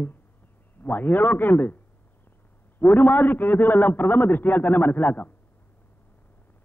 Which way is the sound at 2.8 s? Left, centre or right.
Left.